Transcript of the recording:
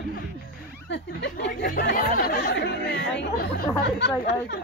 It's like.